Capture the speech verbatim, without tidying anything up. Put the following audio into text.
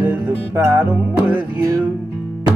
To the bottom with you.